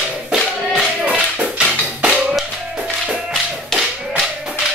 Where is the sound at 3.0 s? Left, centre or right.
Centre.